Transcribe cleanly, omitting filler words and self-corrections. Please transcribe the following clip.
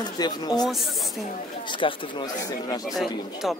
Teve no 11 de setembro. Este carro teve no 11 de setembro, nós não sabíamos. Top.